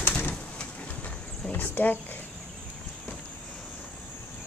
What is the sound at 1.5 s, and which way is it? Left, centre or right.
Speech, left.